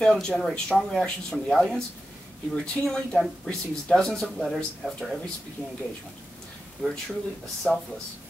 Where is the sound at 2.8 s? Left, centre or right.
Centre.